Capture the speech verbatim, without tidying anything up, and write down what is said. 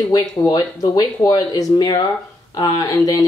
The wake word. The wake word is mirror, uh, and then.